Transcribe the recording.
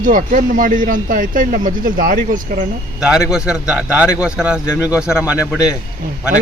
ಇದು ಅಕ್ವೈರ್ ಮಾಡಿದಿರ ಅಂತ ಆಯ್ತಾ, ಇಲ್ಲ ಮಧ್ಯದಲ್ಲಿ ದಾರಿಗೋಸ್ಕರನ? ದಾರಿಗೋಸ್ಕರ, ಜಮೀನಿಗೋಸ್ಕರ ಮನೆ ಬಿಡಿ ಮನೆ.